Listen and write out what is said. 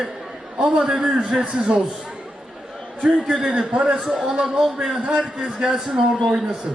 Ama dedi ücretsiz olsun. Çünkü dedi parası olan olmayan herkes gelsin orada oynasın.